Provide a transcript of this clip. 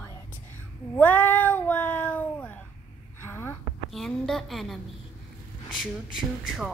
Well, well, well. Huh? And the enemy. Choo Choo Charles.